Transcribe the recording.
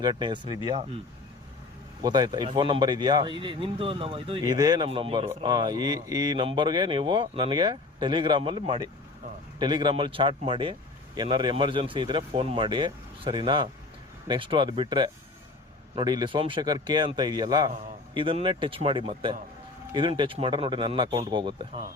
ಸಂಘಟನೆ ಹೆಸರು ಇದೆಯಾ? ಗೊತ್ತಾಯ್ತಾ? ಈ ಫೋನ್ ನಂಬರ್ ಇದೆಯಾ? ಇಲ್ಲಿ ನಿಮ್ದು ನಮ್ಮ ಇದು. ಇದೇ ನಮ್ಮ ನಂಬರು. ಈ ನಂಬರ್ಗೆ ನೀವು ನನಗೆ ಟೆಲಿಗ್ರಾಮಲ್ಲಿ ಮಾಡಿ, ಟೆಲಿಗ್ರಾಮಲ್ಲಿ ಚಾಟ್ ಮಾಡಿ. ಏನಾದ್ರು ಎಮರ್ಜೆನ್ಸಿ ಇದ್ದರೆ ಫೋನ್ ಮಾಡಿ, ಸರಿನಾ? ನೆಕ್ಸ್ಟು ಅದು ಬಿಟ್ಟರೆ ನೋಡಿ, ಇಲ್ಲಿ ಸೋಮಶೇಖರ್ ಕೆ ಅಂತ ಇದೆಯಲ್ಲ, ಇದನ್ನೇ ಟಚ್ ಮಾಡಿ. ಮತ್ತೆ ಇದನ್ನ ಟಚ್ ಮಾಡ್ರೆ ನೋಡಿ, ನನ್ನ ಅಕೌಂಟ್ಗೆ ಹೋಗುತ್ತೆ.